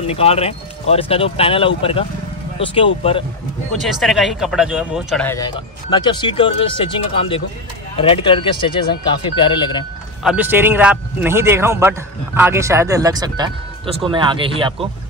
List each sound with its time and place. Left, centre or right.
0.0 s speech: centre
3.8 s speech: centre
10.2 s speech: centre